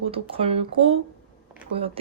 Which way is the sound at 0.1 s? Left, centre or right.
Centre.